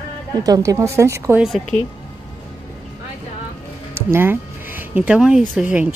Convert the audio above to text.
Então tem bastante coisa aqui, né? Então é isso, gente.